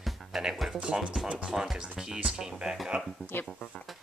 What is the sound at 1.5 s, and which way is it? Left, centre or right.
Speech, centre.